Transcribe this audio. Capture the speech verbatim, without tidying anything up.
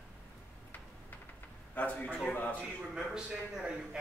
Are you, That's what you told the officers. do you remember saying that? Are you